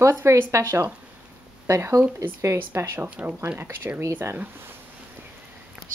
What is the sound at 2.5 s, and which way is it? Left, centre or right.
Speech, right.